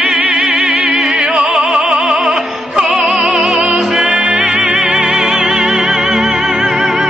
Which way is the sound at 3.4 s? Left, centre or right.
Right.